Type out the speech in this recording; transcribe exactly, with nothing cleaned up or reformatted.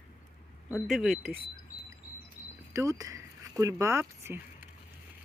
От дивитись, тут в кульбабці.